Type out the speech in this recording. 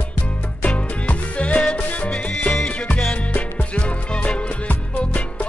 He said to me, you can the holy book.